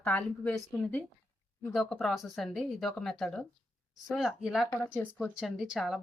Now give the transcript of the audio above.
తాలింపు వేసుకునేది ఇది ఒక ప్రాసెస్ అండి, ఇది ఒక మెథడ్. సో ఇలా కూడా చేసుకోవచ్చండి, చాలా.